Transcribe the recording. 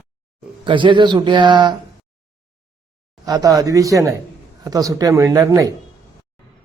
कशाच्या सुट्या? आता अधिवेशन आहे, आता सुट्ट्या मिळणार नाही.